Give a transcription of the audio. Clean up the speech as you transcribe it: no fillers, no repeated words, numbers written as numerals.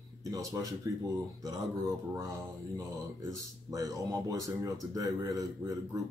You know, especially people that I grew up around, you know, it's like all my boys hit me up today. We had a group.